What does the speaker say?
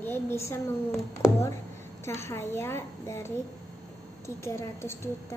Dia bisa mengukur cahaya dari 300 juta.